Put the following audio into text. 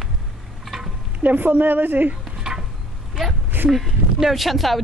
You having fun there, Lizzie? Yep. No chance I would.